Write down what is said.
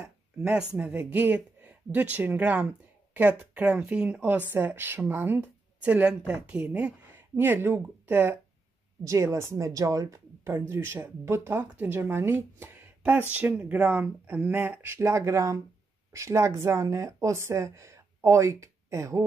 Mesme veget, 200 gram këtë kremfin ose shmand, cilën të keni, një lugë të gjellës me gjalp, për ndryshe Butter këtu në Gjermani, 500 gram me Schlagrahm, Schlagsahne ose ajkë e.